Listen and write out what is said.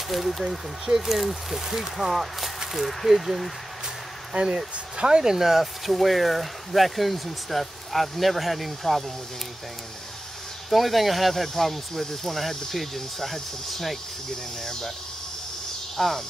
For everything from chickens to peacocks to pigeons. And it's tight enough to where raccoons and stuff, I've never had any problem with anything in there. The only thing I have had problems with is when I had the pigeons, I had some snakes to get in there, but